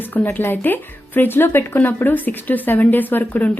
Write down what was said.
చేసుకున్నట్లయితే ఫ్రిడ్జ్ లో పెట్టుకున్నప్పుడు 6 to 7 days వరకు కూడా ఉంటుంది.